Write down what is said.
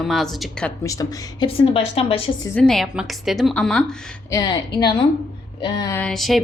Azıcık katmıştım. Hepsini baştan başa sizinle yapmak istedim ama inanın şey.